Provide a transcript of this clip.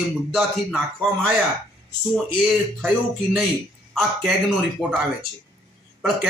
મુદ્દાથી નાખવામાં આવ્યા, શું એ થયું કે નહીં, આ કેગનો રિપોર્ટ આવે છે. પણ.